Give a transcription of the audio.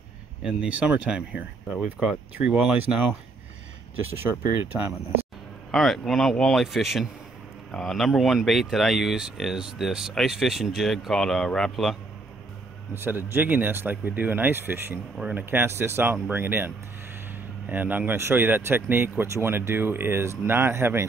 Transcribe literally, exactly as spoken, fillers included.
In the summertime here. Uh, we've caught three walleyes now, just a short period of time on this. All right, going out walleye fishing. Uh, number one bait that I use is this ice fishing jig called a Rapala. Instead of jigging this like we do in ice fishing, we're gonna cast this out and bring it in. And I'm gonna show you that technique. What you wanna do is not have any